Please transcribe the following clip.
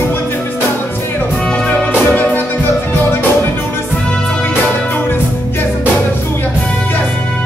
A different style of channel. Was never had the guts to gonna do this. So we gotta do this. Yes, I'm gonna show ya. Yes.